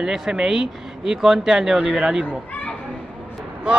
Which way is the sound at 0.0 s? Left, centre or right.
Centre.